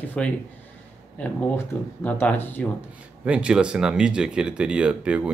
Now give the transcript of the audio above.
Que foi morto na tarde de ontem. Ventila-se na mídia que ele teria pego